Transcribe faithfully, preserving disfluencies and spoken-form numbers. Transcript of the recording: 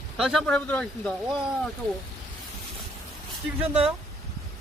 다시 한번 해보도록 하겠습니다. 와, 아까워. 찍으셨나요?